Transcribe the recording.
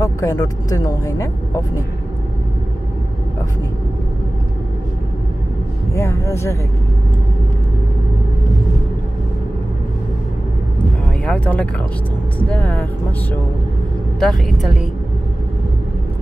Ook door de tunnel heen, hè? Of niet? Of niet? Ja, dat zeg ik. Oh, je houdt al lekker afstand. Dag, Marcel. Dag, Italie.